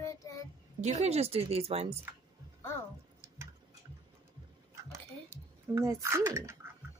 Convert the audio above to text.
You can just do these ones. Oh. Okay. Let's see.